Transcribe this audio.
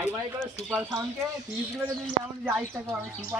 ভাই করে সুপার সাউন্ডকে তিরিশগুলোকে যদি যেমন যে আইসটা আমি সুপার।